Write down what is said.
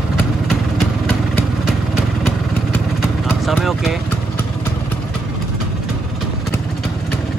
സമയമൊക്കെ.